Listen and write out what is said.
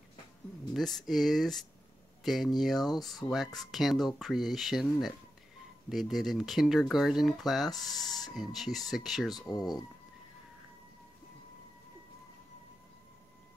This is Danielle's wax candle creation that they did in kindergarten class, and she's 6 years old.